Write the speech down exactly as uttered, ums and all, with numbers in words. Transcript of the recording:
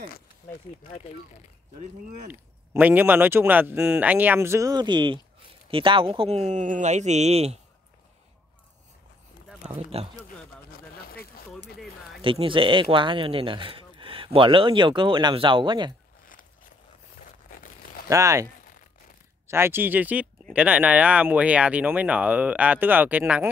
Này xịt hai cây. Trở đến Thái Nguyên. Mình nhưng mà nói chung là anh em giữ thì thì tao cũng không ấy gì. Tao biết đâu. Tính dễ quá cho nên là bỏ lỡ nhiều cơ hội làm giàu quá nhỉ. Đây. Sai chi chơi xít. Cái này này à, mùa hè thì nó mới nở, à tức là cái nắng.